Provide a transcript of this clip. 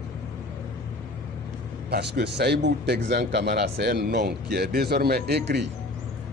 Parce que Saïbou Texan Kamara, c'est un nom qui est désormais écrit.